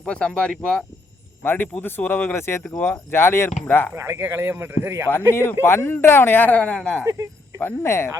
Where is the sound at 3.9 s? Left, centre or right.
Right.